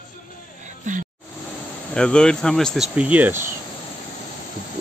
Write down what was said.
Εδώ ήρθαμε στις πηγές.